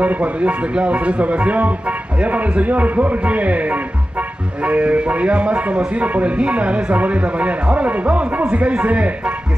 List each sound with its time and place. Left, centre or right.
0.0 s speech: right